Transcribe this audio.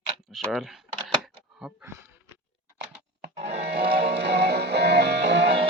На жаль. Оп.